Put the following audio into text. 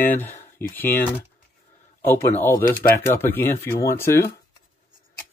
And you can open all this back up again if you want to.